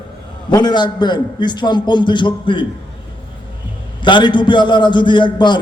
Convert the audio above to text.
মনে রাখবেন, ইসলামপন্থী শক্তি, দাড়ি টুপি আল্লাহরা যদি একবার।